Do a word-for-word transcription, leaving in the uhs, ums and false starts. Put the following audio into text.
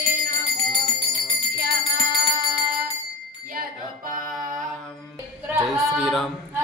Jai Sriram.